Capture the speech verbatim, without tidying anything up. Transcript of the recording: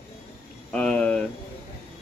Uh.